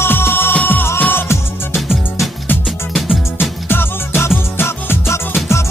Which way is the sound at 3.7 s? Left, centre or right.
Left.